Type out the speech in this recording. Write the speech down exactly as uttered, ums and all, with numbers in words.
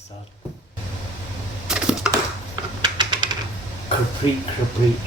Salt. Capri, capri.